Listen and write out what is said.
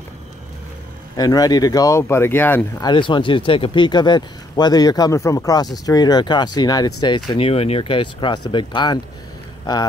and ready to go. But again, I just want you to take a peek of it, whether you're coming from across the street or across the United States, and you, in your case, across the big pond.